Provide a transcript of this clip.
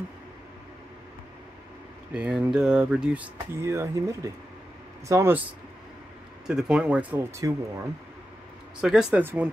And reduce the humidity. It's almost to the point where it's a little too warm. So I guess that's one